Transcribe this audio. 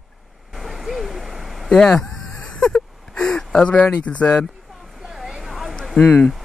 Yeah. That's my only concern.